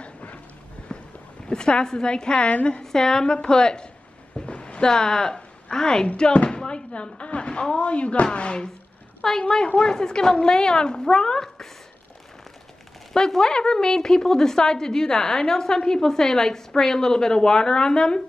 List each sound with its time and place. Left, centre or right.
0.0 s clip-clop: left
0.8 s a sound: left
1.5 s a woman's voice: left
4.5 s a sound: left
6.1 s a woman's voice: left
9.2 s a woman's voice: centre
13.1 s a woman's voice: centre